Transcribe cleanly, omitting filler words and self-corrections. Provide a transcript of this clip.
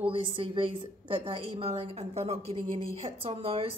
All their CVs that they're emailing and they're not getting any hits on those.